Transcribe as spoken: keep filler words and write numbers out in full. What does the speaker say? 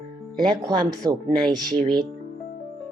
และความสุขในชีวิต